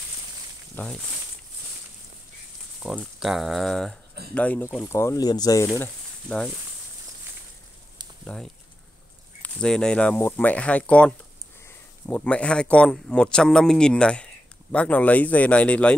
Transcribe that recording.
Đấy. Còn cả đây nó còn có liền dề nữa này. Đấy. Đấy. Dề này là một mẹ hai con. Một mẹ hai con, 150.000 này. Bác nào lấy dề này thì lấy.